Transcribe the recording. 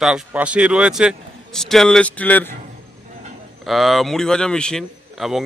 তার পাশেই রয়েছে স্টেনলেস স্টিলের মুড়ি ভাজা মেশিন এবং।